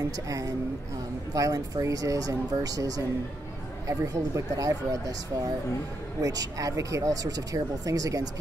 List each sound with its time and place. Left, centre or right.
1.3 s speech: right